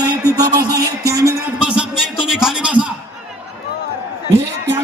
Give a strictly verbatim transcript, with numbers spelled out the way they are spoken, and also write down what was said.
आहे तिथं बसा. हे कॅमेऱ्यात बसत नाही, तुम्ही खाली बसा. हे.